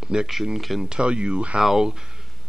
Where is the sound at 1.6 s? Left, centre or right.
Centre.